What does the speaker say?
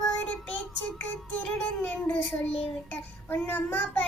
ஒரு பேச்சுக்கு திருடன் என்று சொல்லிவிட்டார். உன் அம்மா.